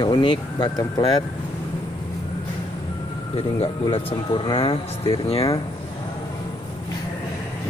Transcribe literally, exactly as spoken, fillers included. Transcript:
Unik, bottom plate, jadi nggak bulat sempurna setirnya.